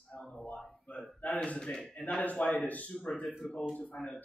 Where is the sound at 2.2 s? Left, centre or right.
Left.